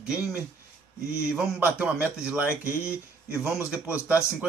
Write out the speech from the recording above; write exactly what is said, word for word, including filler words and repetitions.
Gamer. E vamos bater uma meta de like aí e vamos depositar cinquenta.